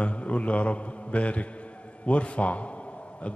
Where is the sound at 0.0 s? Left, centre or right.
Left.